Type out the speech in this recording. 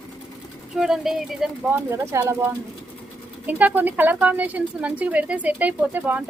చూడండి, ఈ డిజైన్ బాగుంది కదా, చాలా బాగుంది. ఇంకా కొన్ని కలర్ కాంబినేషన్స్ మంచిగా పెడితే సెట్ అయిపోతే బాగుంటుంది.